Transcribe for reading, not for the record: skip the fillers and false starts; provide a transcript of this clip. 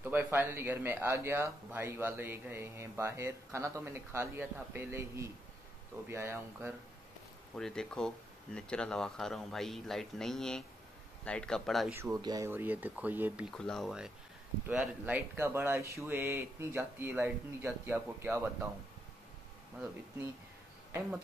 तो भाई फाइनली घर में आ गया, भाई वाले गए हैं बाहर। खाना तो मैंने खा लिया था पहले ही, तो अभी आया हूँ घर। और ये देखो नेचुरल हवा खा रहा हूँ भाई, लाइट नहीं है, लाइट का बड़ा इशू हो गया है। और ये देखो ये भी खुला हुआ है। तो यार लाइट का बड़ा इशू है, इतनी जाती है लाइट, इतनी जाती है, आपको क्या बताऊँ, मतलब इतनी टाइम।